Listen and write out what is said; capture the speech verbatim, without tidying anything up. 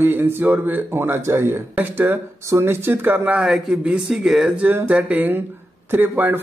Ensure भी होना चाहिए। नेक्स्ट, सुनिश्चित करना है कि B C gauge setting three point.